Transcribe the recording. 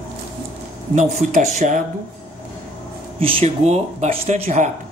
Não fui taxado e chegou bastante rápido.